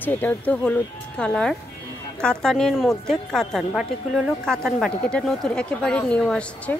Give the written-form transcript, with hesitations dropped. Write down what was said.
এটা তো হলুদ কালার, কাতানের মধ্যে কাতান বাটিকগুলো হলো কাতান বাটিক। এটা নতুন একেবারে নিউ আসছে।